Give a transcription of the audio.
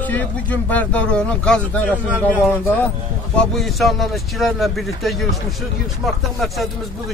Ki, bugün Bərdə rayonunun qaz idarəsinin qabağında və bu insanlarla, işçilərlə birlikdə yığışmışıq. Yığışmaqdan məqsədimiz budur.